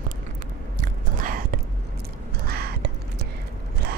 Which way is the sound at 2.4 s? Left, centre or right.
Right.